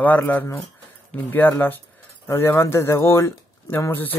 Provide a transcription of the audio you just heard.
Lavarlas, ¿no? Limpiarlas. Los diamantes de Ghoul. Tenemos ese.